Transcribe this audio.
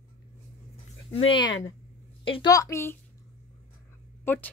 Man, it got me. But